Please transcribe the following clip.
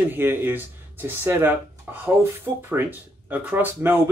Here is to set up a whole footprint across Melbourne.